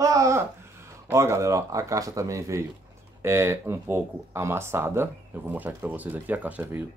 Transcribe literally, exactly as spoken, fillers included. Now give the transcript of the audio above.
Ó, galera, ó, a caixa também veio é, um pouco amassada. Eu vou mostrar aqui pra vocês aqui, a caixa veio